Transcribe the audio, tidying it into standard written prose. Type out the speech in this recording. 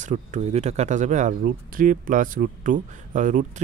root two, এই দুইটা কাটা যাবে। আর root three plus root two, root three.